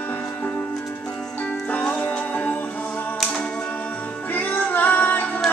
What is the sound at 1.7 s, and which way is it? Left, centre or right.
Music, left.